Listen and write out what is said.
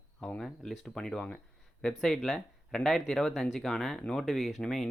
அவங்க லிஸ்ட் பண்ணிவிடுவாங்க. வெப்சைட்டில் 2025க்கான நோட்டிஃபிகேஷனுமே.